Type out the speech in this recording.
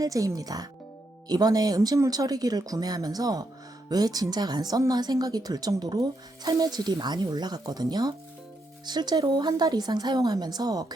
제입니다. 이번에 음식물 처리기를 구매하면서 왜 진작 안 썼나 생각이 들 정도로 삶의 질이 많이 올라갔거든요. 실제로 한 달 이상 사용하면서.